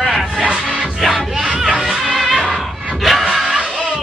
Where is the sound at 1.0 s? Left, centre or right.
Centre.